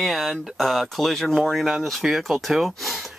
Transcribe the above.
And collision warning on this vehicle too.